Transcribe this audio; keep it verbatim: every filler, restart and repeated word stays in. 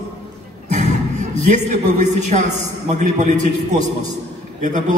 Если бы вы сейчас могли полететь в космос, это было